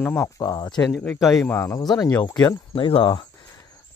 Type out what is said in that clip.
Nó mọc ở trên những cái cây mà nó rất là nhiều kiến. Nãy giờ.